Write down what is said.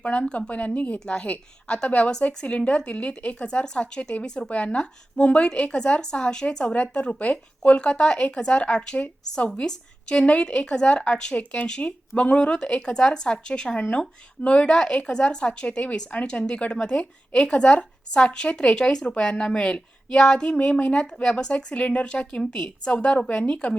विपणन कंपन्यांनी घेतला आहे. आता व्यावसायिक सिलेंडर दिल्लीत 1723 रुपयांना, मुंबईत 1674 रुपये, कोलकाता 1826, चेन्नईत 1881, बंगळुरूत 1796, नोएडा 1723 आणि चंदीगडमध्ये 1743 रुपयांना मिळेल. याआधी मे महिन्यात व्यावसायिक सिलेंडरच्या किमती 14 रुपयांनी कमी.